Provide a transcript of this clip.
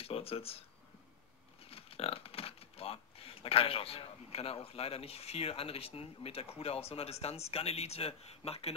Wartet. Ja. Boah, da Keine Chance. Kann er auch leider nicht viel anrichten mit der Kuda auf so einer Distanz. Gun Elite macht genau.